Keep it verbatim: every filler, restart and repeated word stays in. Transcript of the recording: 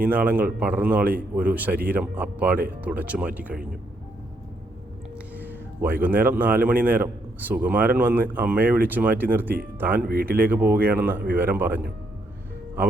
അഗ്നിനാളങ്ങൾ പടർന്നാളി ഒരു ശരീരം അപ്പാടെ തുടച്ചു മാറ്റിക്കഴിഞ്ഞു. വൈകുന്നേരം നാല് മണി നേരം സുകുമാരൻ വന്ന് അമ്മയെ വിളിച്ചു മാറ്റി നിർത്തി താൻ വീട്ടിലേക്ക് പോവുകയാണെന്ന വിവരം പറഞ്ഞു.